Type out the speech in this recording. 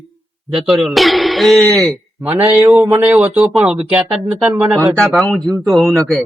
જતો રહ્યો. એ. મને એવું હતું, પણ કહેતા જ નતા ને મને. ભમતા ભાવ, હું જીવતો હું નકે.